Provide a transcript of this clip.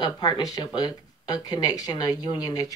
A partnership, a connection, a union that